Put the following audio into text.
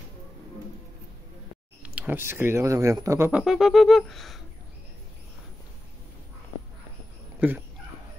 हाब सिखिरि जाबा जाबाय बा बा बा बा बा बा।